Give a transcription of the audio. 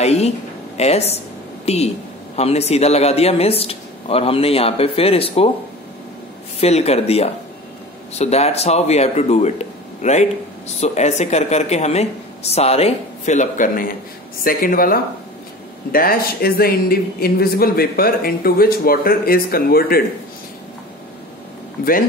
MIST, हमने सीधा लगा दिया मिस्ट और हमने यहां पे फिर इसको फिल कर दिया। So that's how we have to do it, right. So ऐसे कर करके हमें सारे फिल अप करने हैं। सेकंड वाला, dash is the invisible vapour into which water is converted when